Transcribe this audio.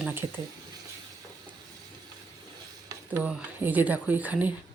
না খেতে। তো এই যে দেখো এখানে।